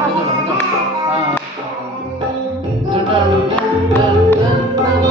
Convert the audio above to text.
Dun dun dun dun.